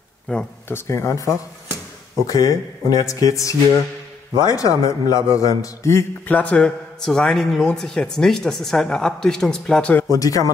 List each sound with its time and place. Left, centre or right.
0.3 s a man's voice: centre
0.7 s speech: left
2.2 s a man's voice: left
6.2 s a man's voice: left
10.0 s a man's voice: left